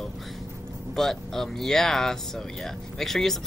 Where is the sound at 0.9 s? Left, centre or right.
Centre.